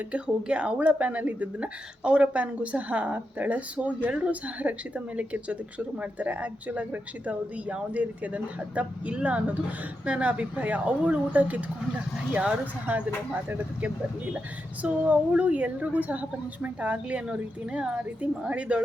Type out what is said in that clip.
ಹೋಗಿ ಅವಳ ಪ್ಯಾನಲ್ಲಿ ಇದ್ದದನ್ನು ಅವರ ಪ್ಯಾನ್ಗೂ ಸಹ ಹಾಕ್ತಾಳೆ. ಸೊ ಎಲ್ಲರೂ ಸಹ ರಕ್ಷಿತಾ ಮೇಲೆ ಕಿರ್ಚೋದಕ್ಕೆ ಶುರು ಮಾಡ್ತಾರೆ. ಆ್ಯಕ್ಚುಲಾಗಿ ರಕ್ಷಿತಾ ಅವ್ರದ್ದು ಯಾವುದೇ ರೀತಿಯಾದಂತಹ ತಪ್ಪು ಇಲ್ಲ ಅನ್ನೋದು ನನ್ನ ಅಭಿಪ್ರಾಯ. ಅವಳು ಊಟ ಕಿತ್ಕೊಂಡಾಗ ಯಾರೂ ಸಹ ಅದನ್ನು ಮಾತಾಡೋದಕ್ಕೆ ಬರಲಿಲ್ಲ. ಸೊ ಅವಳು ಎಲ್ರಿಗೂ ಸಹ ಪನಿಷ್ಮೆಂಟ್ ಆಗಲಿ ಅನ್ನೋ ರೀತಿಯೇ ಆ ರೀತಿ ಮಾಡಿದಳು.